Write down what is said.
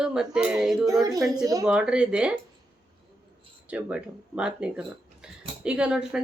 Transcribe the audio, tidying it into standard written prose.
ಮತ್ತೆ ಇದು ನೋಡಿ ಫ್ರೆಂಡ್ಸ್, ಇದು ಬಾರ್ಡರ್ ಇದೆ. ಚುಪ್ बैठो, बात नहीं करना. ಈಗ ನೋಡಿ ಫ್ರೆಂಡ್ಸ್.